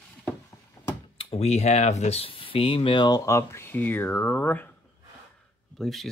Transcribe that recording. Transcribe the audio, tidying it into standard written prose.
We have this female up here. I believe she's